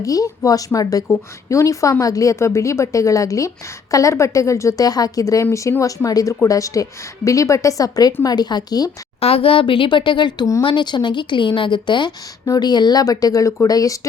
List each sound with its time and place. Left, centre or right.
0.0 s a woman's voice: left
4.8 s a woman's voice: left
9.6 s a woman's voice: left
12.5 s a woman's voice: left